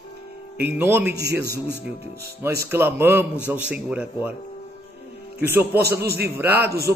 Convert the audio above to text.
Em nome de Jesus, meu Deus, nós clamamos ao Senhor agora. Que o Senhor possa nos livrar dos